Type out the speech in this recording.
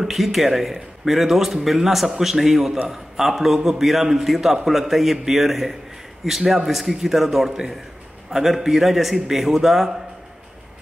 ठीक कह रहे हैं मेरे दोस्त, मिलना सब कुछ नहीं होता। आप लोगों को बीरा मिलती है तो आपको लगता है ये बियर है, इसलिए आप विस्की की तरह दौड़ते हैं। अगर बीरा जैसी बेहुदा।